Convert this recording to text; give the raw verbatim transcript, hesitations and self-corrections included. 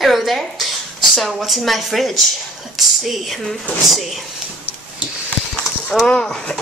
Hello there. So what's in my fridge? Let's see. Hmm, let's see. Oh.